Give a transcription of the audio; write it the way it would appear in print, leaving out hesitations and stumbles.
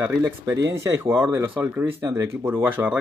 Terrible experiencia y jugador de los Old Christians del equipo uruguayo de.